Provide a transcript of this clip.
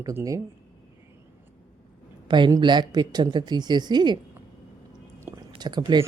ఉంటుంది. పైన black pitch అంతా తీసేసి చక్క ప్లేట్.